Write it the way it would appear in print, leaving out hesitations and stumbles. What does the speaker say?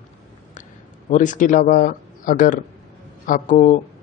और इसके अलावा अगर आपको